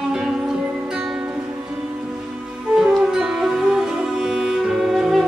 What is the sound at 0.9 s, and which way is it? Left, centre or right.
Music, centre.